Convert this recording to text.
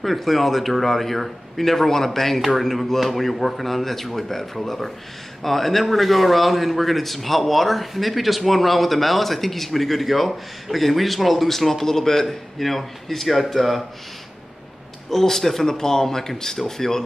We're going to clean all the dirt out of here. You never want to bang dirt into a glove when you're working on it. That's really bad for leather. And then we're going to go around and we're going to do some hot water and maybe just one round with the mallets. I think he's going to be good to go. Again, we just want to loosen him up a little bit. He's got a little stiff in the palm. I can still feel it.